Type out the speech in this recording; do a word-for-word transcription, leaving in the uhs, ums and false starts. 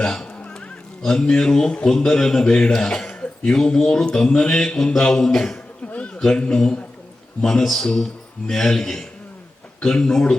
ಅನ್ಯರು ಕೊಂದರನ ಬೇಡ, ಇವು ಮೂರು ತನ್ನನೇ ಕೊಂದಾವು. ಕಣ್ಣು, ಮನಸ್ಸು, ನ್ಯಾಲಿಗೆ. ಕಣ್ಣು ನೋಡು.